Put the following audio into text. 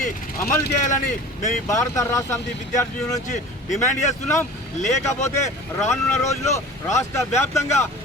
అమలు చేయాలని మేము ఈ భారత రాష్ట్ర సమితి విద్యార్థి నుంచి డిమాండ్ చేస్తున్నాం. లేకపోతే రానున్న రోజుల్లో రాష్ట్ర వ్యాప్తంగా